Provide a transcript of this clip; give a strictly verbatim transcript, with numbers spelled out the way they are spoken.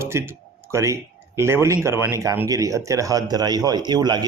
વ્યવસ્થિત કરી લેવલિંગ કરવાની કામગીરી અત્યારે હાથ ધરાઈ હોય એવું લાગી.